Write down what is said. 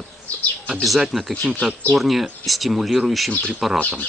Обязательно каким-то корнестимулирующим препаратом.